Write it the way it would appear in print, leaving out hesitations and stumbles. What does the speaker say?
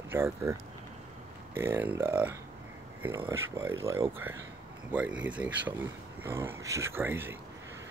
Darker. And, you know, that's why he's like, okay, white, and he thinks something. No, it's just crazy.